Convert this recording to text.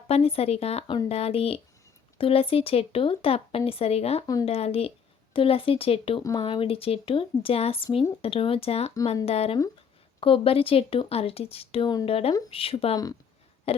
తప్పనిసరిగా ఉండాలి. తులసి చెట్టు తప్పనిసరిగా ఉండాలి. తులసి చెట్టు, మామిడి చెట్టు, జాస్మిన్, రోజా, మందారం, కొబ్బరి చెట్టు, అరటి చెట్టు ఉండడం శుభం.